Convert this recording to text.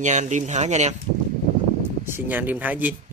Nhan rim Thái nha anh em. Xi nhan rim Thái zin.